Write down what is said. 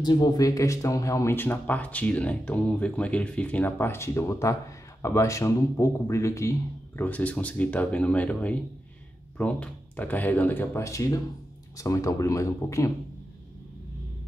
Desenvolver a questão realmente na partida, né? Então vamos ver como é que ele fica aí na partida. Eu vou estar abaixando um pouco o brilho aqui para vocês conseguirem estar vendo melhor aí. Pronto, tá carregando aqui a partida. Só aumentar o brilho mais um pouquinho.